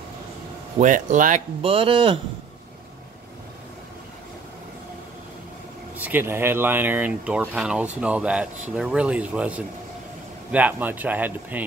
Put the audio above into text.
Wet like butter. Just getting a headliner and door panels and all that, so there really wasn't that much I had to paint.